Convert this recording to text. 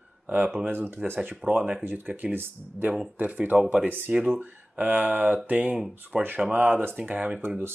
Pelo menos no 37 Pro, né? Acredito que aqui eles devam ter feito algo parecido. Tem suporte de chamadas, tem carregamento por